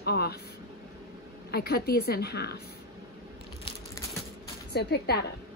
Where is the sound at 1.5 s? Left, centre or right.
Left.